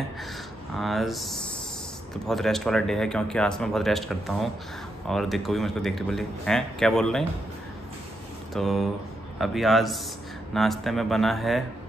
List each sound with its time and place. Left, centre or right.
0.7 s speech: centre
8.5 s speech: centre